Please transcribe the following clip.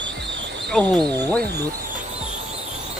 โอ้โหหลุด